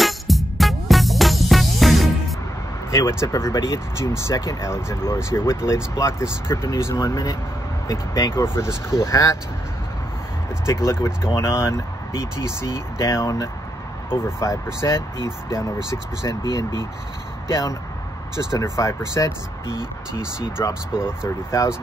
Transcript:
Hey, what's up, everybody? It's June 2nd. Alexander Laures here with the latest block. This is Crypto News in 1 minute. Thank you, Bancor, for this cool hat. Let's take a look at what's going on. BTC down over 5%, ETH down over 6%, BNB down just under 5%. BTC drops below 30,000.